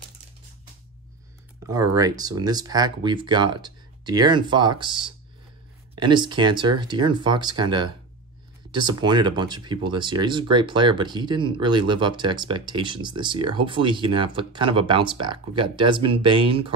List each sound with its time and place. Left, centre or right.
1.7 s speech: centre
5.9 s speech: centre